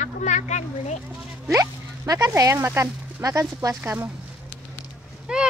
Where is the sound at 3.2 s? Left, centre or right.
Right.